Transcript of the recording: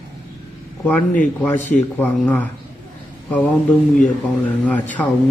ခွာ2ခွာ8ခွာ5ခွာပေါင်း3ခုရဲ့ပေါင်းလံက6